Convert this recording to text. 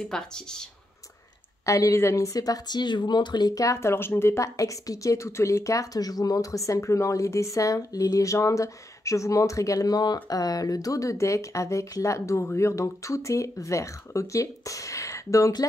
C'est parti. Allez les amis, c'est parti, je vous montre les cartes. Alors je ne vais pas expliquer toutes les cartes, je vous montre simplement les dessins, les légendes. Je vous montre également le dos de deck avec la dorure, donc tout est vert, ok? Donc la